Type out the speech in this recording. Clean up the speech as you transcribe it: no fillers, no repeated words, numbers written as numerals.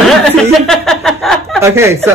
Okay, so.